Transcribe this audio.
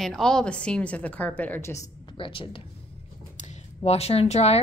And all the seams of the carpet are just wretched. Washer and dryer.